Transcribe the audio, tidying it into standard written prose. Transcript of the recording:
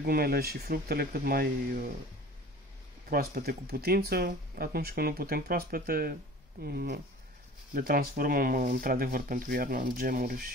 Legumele și fructele cât mai proaspete cu putință. Atunci când nu putem proaspete, le transformăm într-adevăr pentru iarnă în gemuri.